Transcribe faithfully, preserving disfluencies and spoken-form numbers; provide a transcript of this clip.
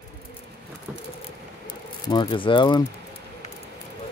Marcus Allen.